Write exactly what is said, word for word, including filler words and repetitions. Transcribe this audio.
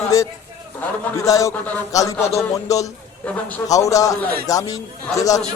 বিধায়ক কালীপদ মণ্ডল, হাওড়া গ্রামীণ জেলা।